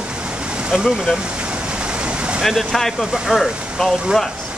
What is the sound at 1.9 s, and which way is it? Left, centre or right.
Vehicle, right.